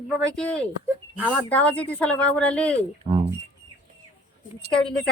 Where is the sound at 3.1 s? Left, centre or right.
Centre.